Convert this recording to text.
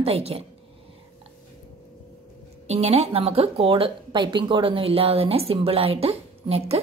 തയ്ക്കാൻ. ഇങ്ങനെ നമുക്ക് പൈപ്പിംഗ് കോഡൊന്നും ഇല്ലാതെ തന്നെ സിമ്പിളായിട്ട് നെക്ക്.